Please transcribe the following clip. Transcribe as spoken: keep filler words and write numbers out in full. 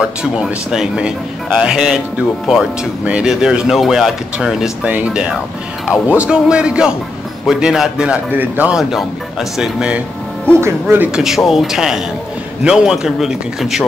Two on this thing, man. I had to do a part two, man. There, there's no way I could turn this thing down. I was gonna let it go, but then I then I then it dawned on me. I said, man, who can really control time? No one can really can control.